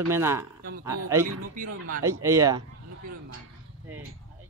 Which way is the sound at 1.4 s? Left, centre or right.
Right.